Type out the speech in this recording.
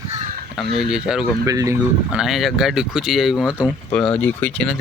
આમ જોઈ લઈએ ચારુ ગામ બિલ્ડિંગ. અને અહીંયા જરાક ગાડી ખૂચી જાય એવું હતું, પણ હજી ખૂચી નથી.